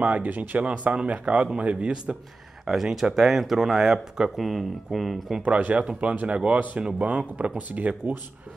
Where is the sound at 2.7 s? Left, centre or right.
Centre.